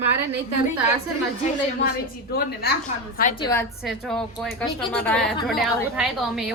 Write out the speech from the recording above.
મારે નહીં તરતા અસરમાં જીવ લઈ મારે ઢોરને નાખવાનું. સાચી વાત છે, જો કોઈ કસ્ટમર જોડે આવું થાય તો અમે.